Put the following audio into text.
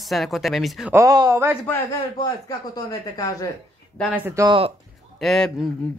Kod tebe emisija. O, već pojas, kako to ne te kaže. Danas je to.